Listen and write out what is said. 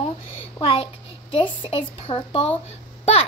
Like, this is purple, but